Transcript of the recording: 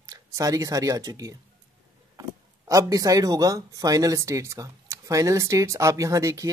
सारी की सारी आ चुकी है। अब डिसाइड होगा फाइनल स्टेट्स का। फाइनल स्टेट्स आप यहाँ देखिए।